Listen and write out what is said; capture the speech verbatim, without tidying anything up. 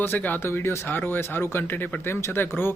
હશે કે આ તો વિડીયો સારો હોય, સારું કન્ટેન્ટ, પણ તેમ છતાં ગ્રો.